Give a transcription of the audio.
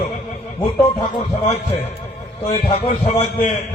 મોટો ઠાકોર સમાજ છે, તો એ ઠાકોર સમાજને.